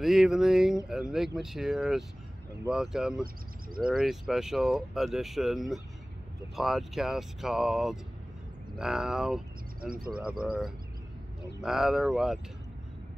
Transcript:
Good evening, Enigmateers, and welcome to a very special edition of the podcast called Now and Forever, No Matter What.